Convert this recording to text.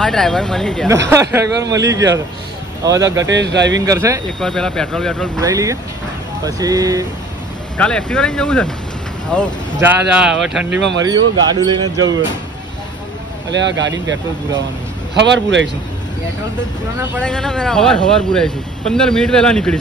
Driver મળી ગયા. Driver મળી ગયા છે. હવે તો ગટેશ ડ્રાઇવિંગ કરશે. એકવાર પહેલાં પેટ્રોલ વેટ્રોલ પુરાઈ લઈએ, પછી કાલે એક્ટિવા લઈને જવું છે ને? જા જા, હવે ઠંડીમાં મરી જવું, ગાડું લઈને જ જવું. એટલે આ ગાડીમાં પેટ્રોલ પુરાવાનું, હવાર પુરાઈશું. પેટ્રોલ તો પુરાના પડેગા ના મેરા. હવાર હવાર પુરાઈશું, 15 મિનિટ વહેલા નીકળીશું.